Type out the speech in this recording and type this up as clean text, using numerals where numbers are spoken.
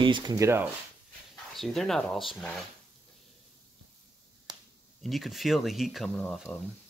These can get out. See, they're not all small. And you can feel the heat coming off of them.